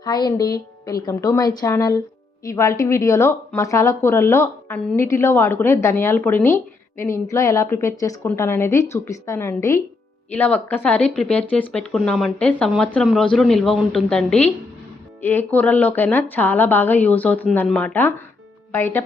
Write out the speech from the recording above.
Hi అండి, welcome to my channel. ఇవాల్టి వీడియోలో మసాలా కూరల్లో అన్నిటిలో వాడుకునే ధనియాల పొడిని నేను ఇంట్లో ఎలా ప్రిపేర్ చేసుకుంటాననేది చూపిస్తానండి. ఇలా ఒక్కసారి ప్రిపేర్ చేసి పెట్టుకున్నామంటే సంవత్సరం రోజులు నిల్వ ఉంటుందండి. ఏ కూరల్లోకైనా చాలా బాగా యూజ్ అవుతుందన్నమాట. బయట.